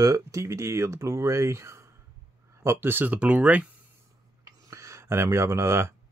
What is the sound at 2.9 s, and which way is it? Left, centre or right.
Speech, right.